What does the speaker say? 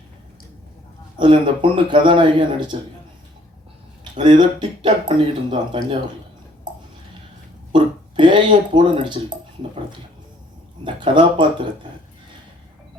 அதில் இந்த பொண்ணு கதாநாயகியாக நடிச்சிருக்கு. அது ஏதோ டிக்டாக் பண்ணிக்கிட்டு இருந்தான் தஞ்சாவூரில். ஒரு பேயை போல நடிச்சிருக்கு இந்த படத்தில். அந்த கதாபாத்திரத்தை.